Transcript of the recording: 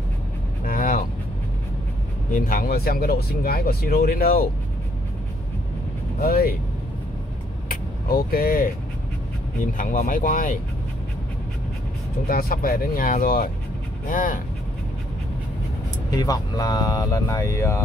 Nào, nhìn thẳng vào xem cái độ xinh gái của Siro đến đâu. Ơi, ok, nhìn thẳng vào máy quay. Chúng ta sắp về đến nhà rồi nha. Hy vọng là lần này.